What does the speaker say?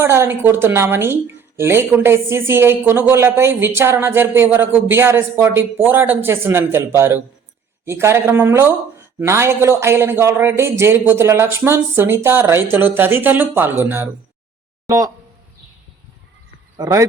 కాపాడాలని కోరుతున్నామని, లేకుంటే సీసీఐ కొనుగోళ్లపై విచారణ జరిపే వరకు బీఆర్ఎస్ పార్టీ పోరాటం చేస్తుందని తెలిపారు. ఈ కార్యక్రమంలో నాయకులు ఐలని గౌరెడ్డి, జేరిపోతుల లక్ష్మణ్, సునీత, రైతులు తదితరులు పాల్గొన్నారు. రైతు.